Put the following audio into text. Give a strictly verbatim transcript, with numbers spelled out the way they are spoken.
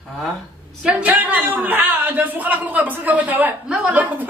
Ha. Change maxaa suuqala ku noqon basalka way taawaa. Ma wala.